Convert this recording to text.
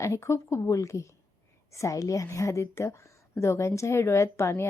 आणि खूप खूप बोलकी. सायली आणि आदित्य दोघांच्याही डोळ्यात पाणी.